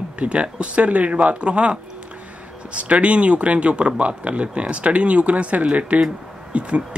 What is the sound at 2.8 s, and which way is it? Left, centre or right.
Speech, right.